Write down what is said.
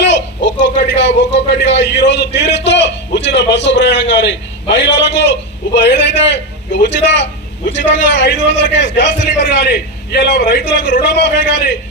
ఒక్కొక్కటిగా ఒక్కొక్కటిగా ఈ రోజు తీరుస్తూ ఉచిత బస్సు ప్రయాణం కానీ, మహిళలకు ఏదైతే ఉచితంగా 500కే గ్యాస్ సిలిండర్ కానీ, ఇలా రైతులకు రుణమాఫీ కానీ.